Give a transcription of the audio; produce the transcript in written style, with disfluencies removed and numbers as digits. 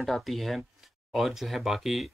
आती है और जो है बाकी।